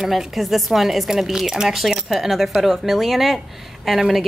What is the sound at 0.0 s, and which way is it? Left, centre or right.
A woman's voice, centre.